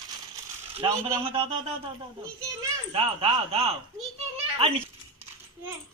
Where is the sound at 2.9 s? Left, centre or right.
Centre.